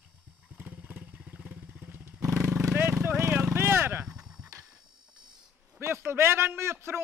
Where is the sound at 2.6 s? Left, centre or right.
Right.